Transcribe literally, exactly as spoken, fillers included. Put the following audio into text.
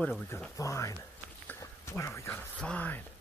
What are we gonna find? What are we gonna find?